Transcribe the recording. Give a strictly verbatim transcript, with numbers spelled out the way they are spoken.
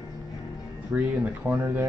Three in the corner there.